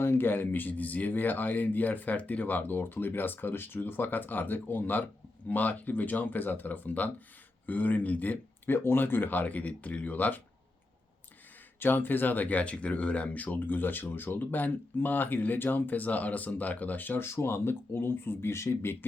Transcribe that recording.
Gelmişti diziye veya ailenin diğer fertleri vardı. Ortalığı biraz karıştırıyordu fakat artık onlar Mahir ve Canfeza tarafından öğrenildi ve ona göre hareket ettiriliyorlar. Canfeza da gerçekleri öğrenmiş oldu, göz açılmış oldu. Ben Mahir ile Canfeza arasında arkadaşlar şu anlık olumsuz bir şey beklemiyorum.